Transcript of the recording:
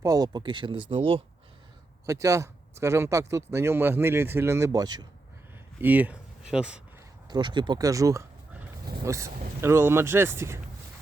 Пало, поки ще не знило. Хоча, скажімо так, тут на ньому я гнилі сильно не бачу. І зараз трошки покажу ось Royal Majestic.